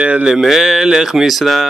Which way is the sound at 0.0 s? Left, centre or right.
Right.